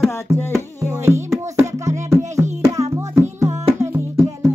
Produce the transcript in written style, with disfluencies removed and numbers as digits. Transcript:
चाहिए। वही मुँह से करे बेहीरा मोतीलाल निकले।